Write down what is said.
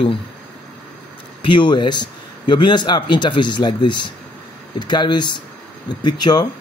POS. Your bizness app interface is like this. It carries the picture.